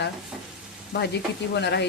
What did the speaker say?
भाजी किती होणार आहे.